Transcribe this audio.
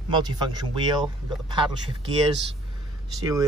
Multifunction wheel, we've got the paddle shift gears, steering wheel.